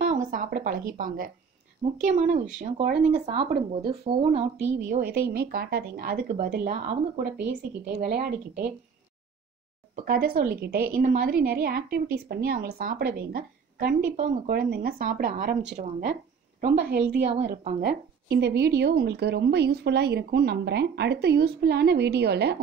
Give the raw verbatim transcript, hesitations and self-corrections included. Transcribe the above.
அவங்க சாப்பிட பழகிப்பாங்க. முக்கியமான விஷயம், குழந்தைங்க சாப்பிடும்போது ஃபோனோ டிவியோ எதையுமே காட்டாதீங்க. அதுக்கு பதிலாக அவங்க கூட பேசிக்கிட்டே, விளையாடிக்கிட்டே, கதை சொல்லிக்கிட்டே இந்த மாதிரி நிறைய ஆக்டிவிட்டீஸ் பண்ணி அவங்கள சாப்பிட வைங்க. கண்டிப்பாக உங்கள் குழந்தைங்க சாப்பிட ஆரம்பிச்சிடுவாங்க. ரொம்ப ஹெல்த்தியாகவும் இருப்பாங்க. இந்த வீடியோ உங்களுக்கு ரொம்ப யூஸ்ஃபுல்லாக இருக்கும்னு நம்புகிறேன். அடுத்த யூஸ்ஃபுல்லான வீடியோவில்.